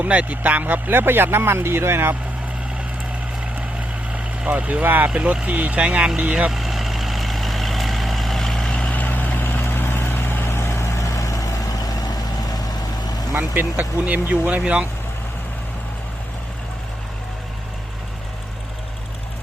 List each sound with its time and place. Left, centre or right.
0.0 s speech: right
4.4 s speech: right
5.1 s speech: centre
6.5 s vehicle: centre
8.7 s vehicle: left
13.5 s speech: right